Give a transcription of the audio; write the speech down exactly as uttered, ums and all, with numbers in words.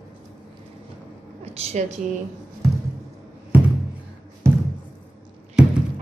अच्छा जी।